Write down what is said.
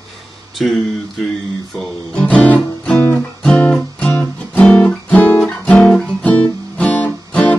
2, 3, 4.